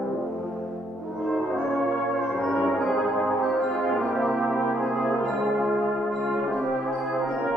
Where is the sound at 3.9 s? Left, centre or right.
Centre.